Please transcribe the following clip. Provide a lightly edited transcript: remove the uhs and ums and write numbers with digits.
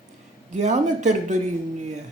Діаметр дорівнює.